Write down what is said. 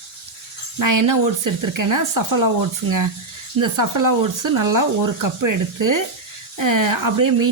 நான் என்ன ஓட்ஸ் எடுத்திருக்கேன்னா சஃபலா ஓட்ஸுங்க. இந்த சஃபலா ஓட்ஸு நல்லா ஒரு கப்பு எடுத்து அப்படியே.